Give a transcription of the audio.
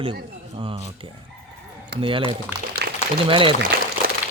ஆ okay, இன்னும் ஏழை ஏற்றுங்க, கொஞ்சம் மேலே ஏற்றுங்க.